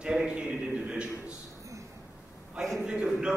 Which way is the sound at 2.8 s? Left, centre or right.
Centre.